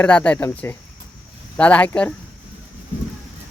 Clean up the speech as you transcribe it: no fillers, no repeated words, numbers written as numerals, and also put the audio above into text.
दादा आहेत आमचे. दादा, हाय कर.